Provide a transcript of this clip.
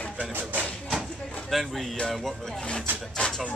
Benefit them. Then we work with the community to turn